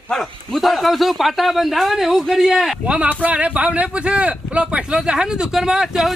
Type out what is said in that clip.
હાલો. હું તો કઉ છું પાટા બંધાવે ને એવું કરીએ. ઓમ આપણો અરે ભાવ નહીં પૂછે, પેલો પૈસલો જાહે ને દુકાનમાં.